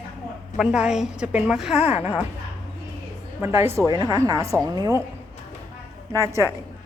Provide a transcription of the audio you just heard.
บันไดจะเป็นมะค่านะคะ บันไดสวยนะคะ หนา2 นิ้ว น่าจะ